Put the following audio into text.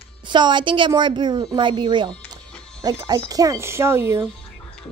So I think it might be real. Like, I can't show you.